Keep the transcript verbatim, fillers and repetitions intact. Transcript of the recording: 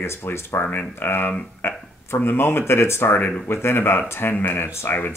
Police Department. Um, from the moment that it started, within about ten minutes, I would